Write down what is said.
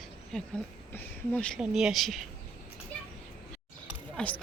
এখন মশলা নিয়ে আসি। আজকে।